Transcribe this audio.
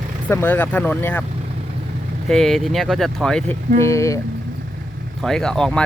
เสมอกับถนนเนี่ยครับ เททีเนี้ยก็จะถอยเท ถอยก็ออกมา